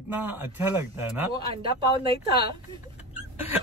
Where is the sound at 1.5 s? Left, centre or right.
Centre.